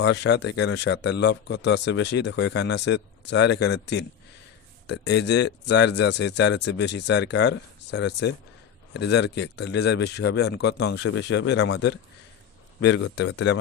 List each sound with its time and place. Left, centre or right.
0.0 s speech: left